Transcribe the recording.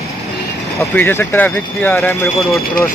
और पीछे से ट्रैफिक भी आ रहा है मेरे को रोड क्रॉस।